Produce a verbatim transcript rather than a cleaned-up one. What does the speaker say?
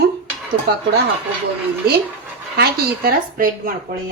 ತುಪ್ಪ ಕೂಡ ಹಾಕೋಬೋದು ಇಲ್ಲಿ. ಹಾಕಿ ಈ ಥರ ಸ್ಪ್ರೆಡ್ ಮಾಡ್ಕೊಳ್ಳಿ.